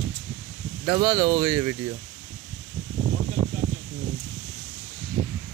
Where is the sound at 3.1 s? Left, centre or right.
Right.